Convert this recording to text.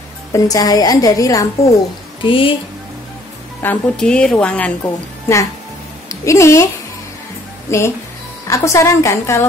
Pencahayaan dari lampu di ruanganku. Nah, ini nih aku sarankan kalau